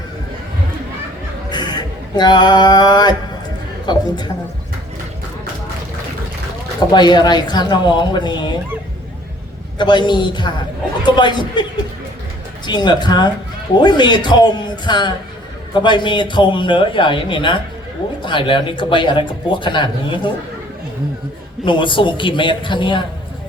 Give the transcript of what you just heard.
งอด ขอบคุณค่ะ กระใบอะไรคะน้องวันนี้ กระบอยมีค่ะ กระใบ จริงเหรอคะอุ้ยมีทมค่ะกระใบมีทมเนอะใหญ่นี่นะอุ้ยตายแล้วนี่กระใบอะไรกระปวกขนาดนี้ หนูสูงกี่เมตรคะเนี่ย